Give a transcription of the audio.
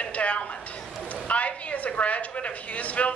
Endowment. Ivy is a graduate of Hughesville